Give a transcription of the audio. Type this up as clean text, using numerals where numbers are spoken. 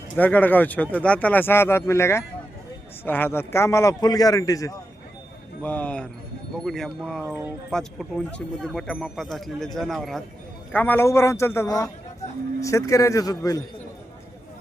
दगडगावचे होतं. दाताला सहा दात म्हणल्या काय? सहा दात. कामाला फुल गॅरंटीचे. बर, बघून घ्या. मग 5 फूट उंचीमध्ये मोठ्या मापात असलेले जनावर आहात. कामाला उभं राहून चालतात मग. शेतकऱ्याचेच होत बैल.